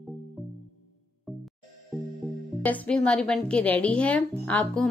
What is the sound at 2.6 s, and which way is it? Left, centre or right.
A woman's voice, centre.